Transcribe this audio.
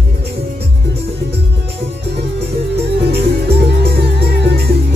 (no speech)